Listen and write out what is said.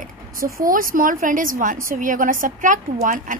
So 4 small friend is 1. So we are going to subtract 1 and